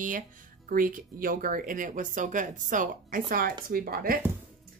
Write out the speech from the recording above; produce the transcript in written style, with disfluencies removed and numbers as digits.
Greek yogurt, and it was so good. So I saw it, so we bought it.